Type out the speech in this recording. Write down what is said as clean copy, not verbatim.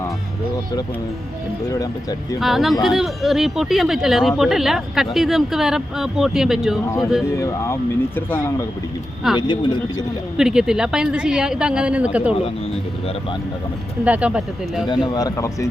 അത് കുറച്ചുകൂടെ 80 രൂപയുടെ ആകുമ്പോൾ ചട്ടി. നമുക്കിത് റീപോർട്ട് ചെയ്യാൻ പറ്റില്ല, റീപോർട്ടല്ല, കട്ട് ചെയ്ത് നമുക്ക് വേറെ പോട്ട് ചെയ്യാൻ പറ്റുമോ ഇത്? ആ മിനിച്ചർ സാധനങ്ങളൊക്കെ പിടിക്കും, വലിയ പൂവിന്റെ പിടിക്കത്തില്ല. പിടിക്കത്തില്ല. അപ്പൊ എന്താ ചെയ്യാ? ഇത് അങ്ങനെ തന്നെ നിൽക്കത്തുള്ളൂ. അതങ്ങനെ നിൽക്കത്തില്ല, വേറെ പ്ലാന്റ് ഉണ്ടാക്കാൻ പറ്റില്ല. ഉണ്ടാക്കാൻ പറ്റത്തില്ല. ഇത് തന്നെ വേറെ കളർ ചേഞ്ച്.